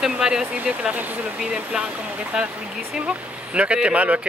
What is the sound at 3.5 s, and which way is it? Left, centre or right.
Speech, right.